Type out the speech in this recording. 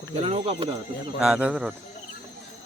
त्याला नको कापू दादा, तसंच. हा, तसंच राहू दे.